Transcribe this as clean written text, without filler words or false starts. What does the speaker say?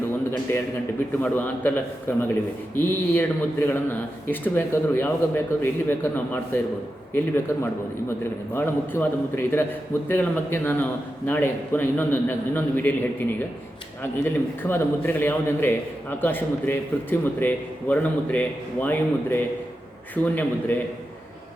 1 ಗಂಟೆ 2 ಗಂಟೆ ಬಿಟ್ಟು ಮಾಡುವ ಅಂತೆಲ್ಲ ಕ್ರಮಗಳಿವೆ. ಈ ಎರಡು ಮುದ್ರೆಗಳನ್ನು ಎಷ್ಟು ಬೇಕಾದರೂ, ಯಾವಾಗ ಬೇಕಾದರೂ, ಎಲ್ಲಿ ಬೇಕಾದ್ರೂ ನಾವು ಮಾಡ್ತಾ ಇರ್ಬೋದು, ಎಲ್ಲಿ ಬೇಕಾದ್ರೂ ಮಾಡ್ಬೋದು. ಈ ಮುದ್ರೆಗಳು ಭಾಳ ಮುಖ್ಯವಾದ ಮುದ್ರೆ. ಇದರ ಮುದ್ರೆಗಳ ಬಗ್ಗೆ ನಾನು ನಾಳೆ ಪುನಃ ಇನ್ನೊಂದು ವಿಡಿಯೋಲಿ ಹೇಳ್ತೀನಿ. ಈಗ ಇದರಲ್ಲಿ ಮುಖ್ಯವಾದ ಮುದ್ರೆಗಳು ಯಾವುದಂದರೆ ಆಕಾಶ ಮುದ್ರೆ, ಪೃಥ್ವಿ ಮುದ್ರೆ, ವರುಣ ಮುದ್ರೆ, ವಾಯು ಮುದ್ರೆ, ಶೂನ್ಯ ಮುದ್ರೆ.